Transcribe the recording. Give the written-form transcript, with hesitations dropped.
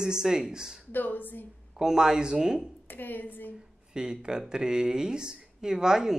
6. 12. Com mais 1, 13. Fica 3 e vai 1.